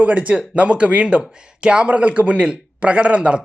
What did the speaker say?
അടിച്ച് നമുക്ക് വീണ്ടും ക്യാമറകൾക്ക് മുന്നിൽ പ്രകടനം നടത്താം.